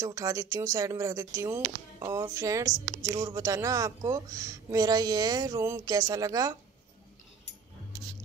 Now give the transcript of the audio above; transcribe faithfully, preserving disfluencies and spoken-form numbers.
उठा देती हूँ, साइड में रख देती हूँ। और फ्रेंड्स ज़रूर बताना आपको मेरा ये रूम कैसा लगा।